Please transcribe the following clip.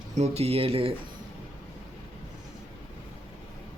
107.